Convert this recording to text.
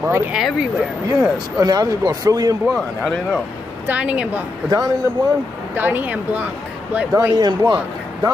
Like everywhere. Yes. And I just go Philly and Blonde. I didn't know. Dining and Blanc. Dining and Blanc? Dining and Blanc. Like Dining and Blanc.